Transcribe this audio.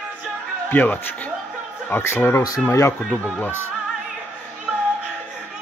Pjevački. Axl Rose ima jako dubok glas.